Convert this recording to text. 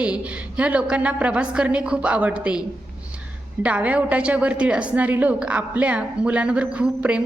ह्या लोकांना प्रवास करणे खूप आवडते. डाव्या ओठाच्या वरती असणारी लोक आपल्या मुलांवर खूप प्रेम.